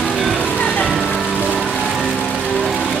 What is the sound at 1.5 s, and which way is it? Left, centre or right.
Music, centre.